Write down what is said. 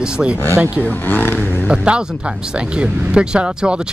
Thank you. 1,000 times thank you. Big shout out to all the